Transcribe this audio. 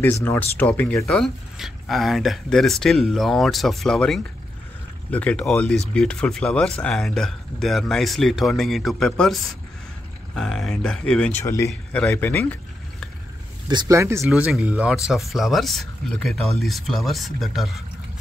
It is not stopping at all, and there is still lots of flowering. Look at all these beautiful flowers, and they are nicely turning into peppers and eventually ripening. This plant is losing lots of flowers. Look at all these flowers that are